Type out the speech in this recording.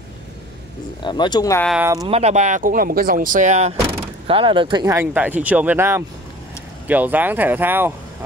Nói chung là Mazda 3 cũng là một cái dòng xe khá là được thịnh hành tại thị trường Việt Nam. Kiểu dáng thể thao.